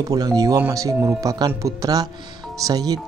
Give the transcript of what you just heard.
Pulangjiwo masih merupakan putra Sayyid